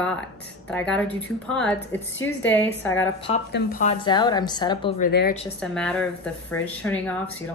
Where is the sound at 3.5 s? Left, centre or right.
Left.